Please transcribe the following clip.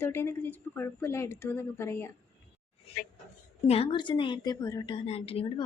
എടുത്തോട്ടേന്നൊക്കെ ചോദിച്ചപ്പോൾ കുഴപ്പമില്ല എടുത്തു എന്നൊക്കെ പറയുക. ഞാൻ കുറച്ച് നേരത്തെ പോരോട്ടോ, നാട്ടിനെ കൊണ്ട്.